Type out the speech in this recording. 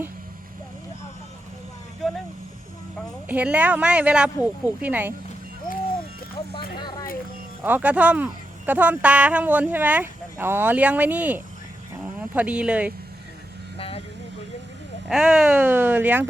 อีกตัวหนึงฝั่งนู้น เห็นแล้วไม่เวลาผูกผูกที่ไหน โอ้กระท่อมบ้าน5 ไร่ อ๋อกระท่อมกระท่อมตาข้างบนใช่ไหมอ๋อเลี้ยงไว้นี่อ๋อพอดีเลย นาอยู่นี่ก็เลี้ยงอยู่นี่แหละ เออเลี้ยง